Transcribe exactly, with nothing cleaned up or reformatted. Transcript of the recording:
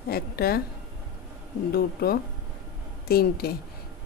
একটা, দুটো, তিনটে।